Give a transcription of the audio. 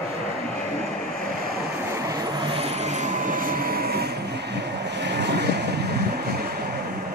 (no speech)